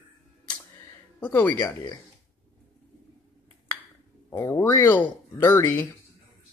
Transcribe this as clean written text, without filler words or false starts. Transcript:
Look what we got here. A real dirty.